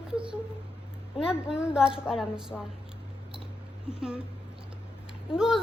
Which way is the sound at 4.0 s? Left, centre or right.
Centre.